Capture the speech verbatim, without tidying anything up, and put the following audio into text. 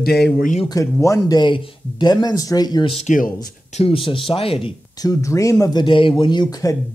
Day where you could one day demonstrate your skills to society, to dream of the day when you could.